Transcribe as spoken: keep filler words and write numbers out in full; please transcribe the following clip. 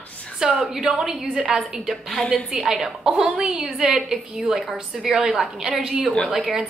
So you don't want to use it as a dependency item. Only use it if you like are severely lacking energy or Yeah. like Aaron